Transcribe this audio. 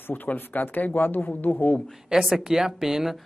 Furto qualificado, que é igual a do roubo. Essa aqui é a pena.